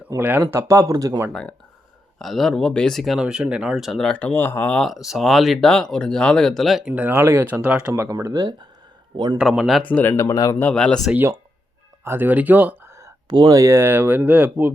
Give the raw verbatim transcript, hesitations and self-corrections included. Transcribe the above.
உங்களை யாரும் தப்பாக புரிஞ்சுக்க மாட்டாங்க. அதுதான் ரொம்ப பேசிக்கான விஷயம். இன்றைய நாள் சந்திராஷ்டமம் ஹா சாலிடாக ஒரு ஜாதகத்தில் இந்த நாளைய சந்திராஷ்டம் பார்க்க முடியுது. ஒன்றரை மணி நேரத்துலேருந்து ரெண்டு மணி நேரம் தான் வேலை செய்யும். அது வரைக்கும் பூனை வந்து பூ.